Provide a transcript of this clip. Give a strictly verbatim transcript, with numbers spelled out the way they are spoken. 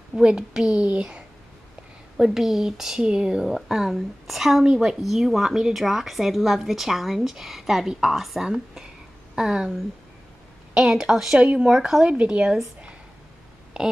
Would be would be to um, tell me what you want me to draw, because I'd love the challenge. That'd be awesome. Um, and I'll show you more colored videos.